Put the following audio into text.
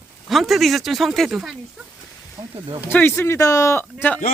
황태도 있었죠, 황태도. 황태 내가 저 있습니다. 자.